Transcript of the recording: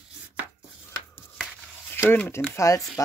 Schön mit den Falzbeinen.